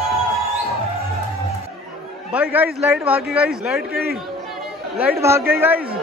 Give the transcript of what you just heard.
भाई guys light भाग गई गाइस, लाइट गई, लाइट भाग गई गाइस।